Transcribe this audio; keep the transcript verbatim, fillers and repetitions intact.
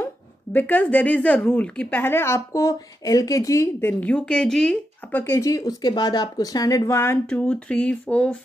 Because there is a rule कि पहले आपको L K G, then U K G, upper K G, उसके बाद आपको standard one two three four.